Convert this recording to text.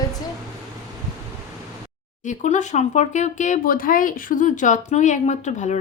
যে কোনো সম্পর্ককে বোধহয় শুধু যত্নই একমাত্র ভালো।